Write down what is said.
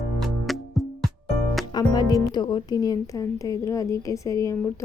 ಅಮ್ಮ ದಿಂಬು ತೊಗೋತೀನಿ ಅಂತ ಇದ್ರು, ಅದಕ್ಕೆ ಸರಿ ಅಂದ್ಬಿಟ್ಟು.